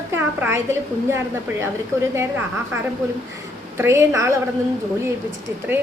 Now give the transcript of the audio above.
ആ പ്രായത്തിൽ കുഞ്ഞായിരുന്നപ്പോഴേ അവർക്ക് ഒരു നേരം ആഹാരം പോലും ഇത്രയും നാൾ അവിടെ നിന്ന് ജോലി ചെയ്യിപ്പിച്ചിട്ട് ഇത്രയും.